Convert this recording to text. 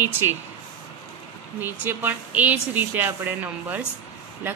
નીચે પણ એ જ રીતે આપણે નંબર્સ.